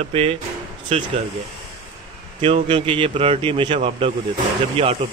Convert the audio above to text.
पे स्विच कर गया। क्यों? क्योंकि ये प्रायोरिटी हमेशा वापडा को देता है जब ये ऑटो।